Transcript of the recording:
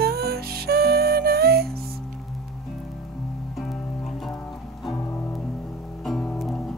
Ocean eyes.